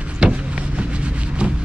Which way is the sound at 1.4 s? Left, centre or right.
Right.